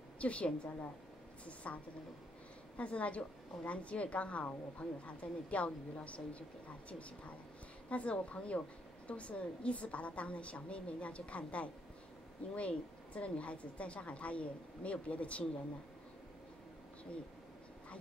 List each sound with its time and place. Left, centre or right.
0.2 s a woman's voice: left
2.8 s a woman's voice: left